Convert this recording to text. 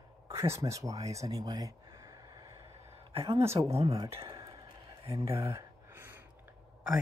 Christmas-wise anyway. I found this at Walmart, and I